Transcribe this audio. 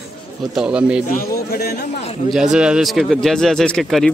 होता होगा may be. जैसे जैसे इसके करीब।